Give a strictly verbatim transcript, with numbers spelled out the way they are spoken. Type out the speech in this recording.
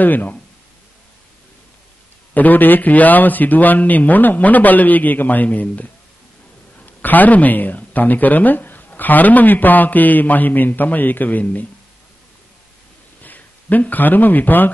වෙනවා. එතකොට මේ ක්‍රියාව සිදුවන්නේ මොන මොන බලවේගයක මහිමෙන්ද? කර්මය. තනිකරම කර්ම විපාකයේ මහිමෙන් තමයි ඒක වෙන්නේ. දැන් කර්ම විපාක.